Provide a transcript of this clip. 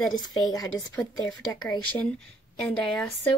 That is fake, I just put there for decoration. And I also